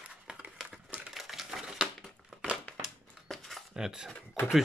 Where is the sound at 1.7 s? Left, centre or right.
Centre.